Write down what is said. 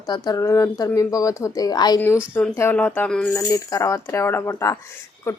तर नंतर मी बघत होते, आईने उचलून ठेवला होता, म्हणलं नीट करावा, तर एवढा मोठा.